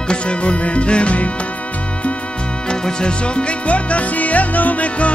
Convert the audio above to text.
Que se burlen de mí, pues eso que importa si él no me conoce.